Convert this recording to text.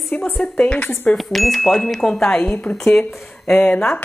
Se você tem esses perfumes, pode me contar aí, porque na